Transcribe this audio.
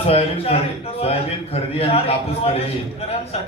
Soybean खरेदी आणि कापूस खरेदी. शेतकऱ्यांसाठी.